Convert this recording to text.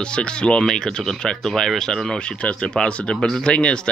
The sixth lawmaker to contract the virus. I don't know if she tested positive, but the thing is